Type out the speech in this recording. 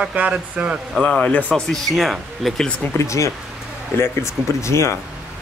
A cara de santo. Olha lá, ó, ele é salsichinha. Ele é aqueles compridinhos. Ele é aqueles compridinhos, ó.